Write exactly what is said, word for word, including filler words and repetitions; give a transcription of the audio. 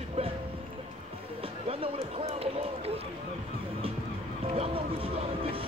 Back. Y'all know where the crown belongs. Y'all know we started this.